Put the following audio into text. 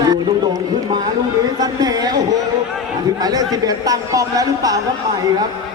โยนโด่งๆขึ้นมาลูกนี้ซันเดย์โอ้โหมาถึงหมายเลข11ตั้งป้อมแล้วหรือเปล่าครับใหม่ครับ